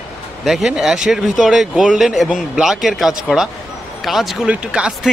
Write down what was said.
দেখেন অ্যাশের ভিতরে গোল্ডেন এবং ব্ল্যাকের কাজ করা, কাজগুলো একটু কাছ থেকে।